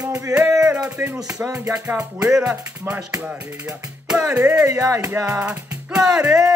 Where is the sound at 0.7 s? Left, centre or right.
Centre.